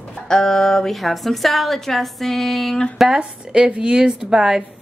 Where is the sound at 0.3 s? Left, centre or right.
Centre.